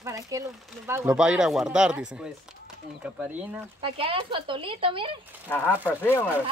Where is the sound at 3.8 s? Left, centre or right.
Right.